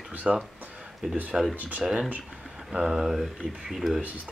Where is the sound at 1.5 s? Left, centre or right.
Right.